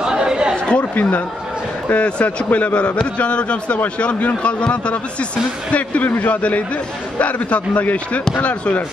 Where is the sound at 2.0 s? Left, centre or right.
Left.